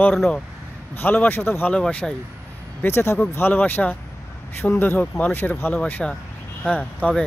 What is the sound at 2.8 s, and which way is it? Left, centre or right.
Speech, left.